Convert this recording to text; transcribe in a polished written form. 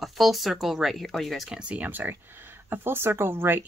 A full circle right here. Oh, you guys can't see. I'm sorry. A full circle right